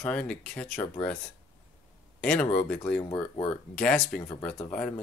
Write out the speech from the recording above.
Trying to catch our breath anaerobically and we're gasping for breath, the vitamin